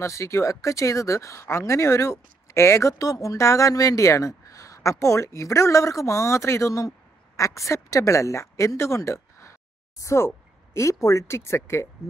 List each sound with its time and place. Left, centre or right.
0.0 s speech: left